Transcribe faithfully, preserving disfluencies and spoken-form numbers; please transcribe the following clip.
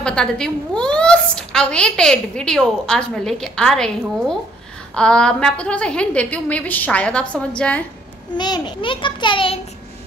बता देती हूँ, most awaited video आज मैं लेके आ रही हूँ। मैं आपको थोड़ा सा हिंट देती हूँ, मे भी शायद आप समझ जाएं। मैं makeup challenge.